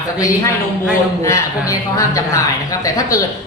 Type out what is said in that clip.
สตรีให้นมบุตรพวกนี้เขาห้ามจำหน่ายนะครับ แต่ถ้าเกิด